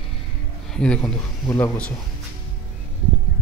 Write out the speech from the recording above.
ଇଏ ଦେଖନ୍ତୁ ଗୋଲାପ ଗଛ।